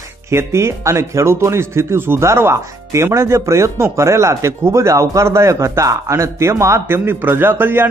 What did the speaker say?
ખેતી અને ખેડૂતોની સ્થિતિ સુધારવા તેમણે જે પ્રયત્નો કરેલા તે ખૂબ જ આવકારદાયક હતા અને તેમાં તેમની પ્રજા કલ્યાણ.